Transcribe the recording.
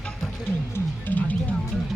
আজকে আমাদের।